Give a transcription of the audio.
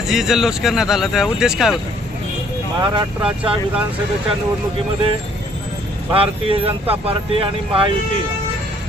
जी जल्लोष करण्यात आला, त्या उद्देश काय होता? महाराष्ट्राच्या विधानसभेच्या निवडणुकीमध्ये भारतीय जनता पार्टी आणि महायुती.